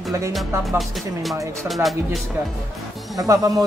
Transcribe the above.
Maglagay ng top box kasi may mga extra luggages ka. Nagpapamodify.